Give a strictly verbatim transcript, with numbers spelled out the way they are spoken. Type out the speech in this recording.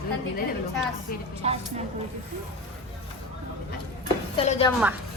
ચલો જમવા.